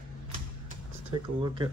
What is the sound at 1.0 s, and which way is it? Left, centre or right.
Speech, centre.